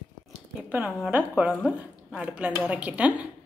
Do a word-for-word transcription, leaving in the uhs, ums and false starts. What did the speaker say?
இப்போ நம்மளோட குழம்பு நான் அடுப்புலேருந்து இறக்கிட்டேன்.